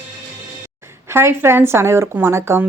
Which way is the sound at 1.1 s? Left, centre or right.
Right.